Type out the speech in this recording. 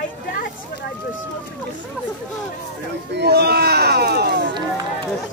That's what I was hoping to see with the Wow!